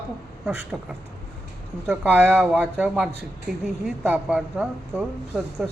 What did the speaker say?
नष्ट करतो. तुमचं काया, वाचा, मानसिक तिन्हीही तापांचा तो संत.